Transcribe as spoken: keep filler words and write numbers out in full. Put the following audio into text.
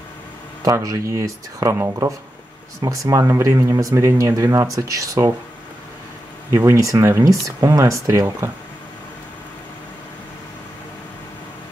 Также есть хронограф с максимальным временем измерения двенадцать часов и вынесенная вниз секундная стрелка.